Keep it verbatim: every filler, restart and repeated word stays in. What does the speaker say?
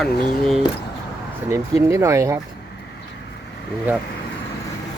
มี สนิมกินนิดหน่อยครับ นี่ครับ